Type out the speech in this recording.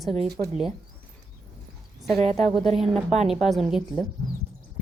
सगळी पडली. सगळ्यात अगोदर ह्यांना पाणी पाजून घेतलं.